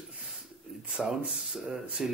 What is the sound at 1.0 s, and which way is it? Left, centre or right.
Speech, centre.